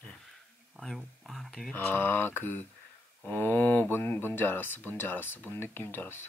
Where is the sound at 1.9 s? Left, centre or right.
Left.